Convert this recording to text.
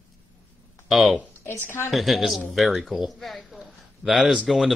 Oh. It's kind of cool. It's very cool. Very cool. That is going to